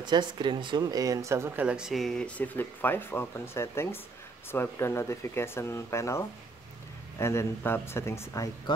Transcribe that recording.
Just screen zoom in Samsung Galaxy Z Flip 5, open settings, swipe the notification panel, and then tap settings icon.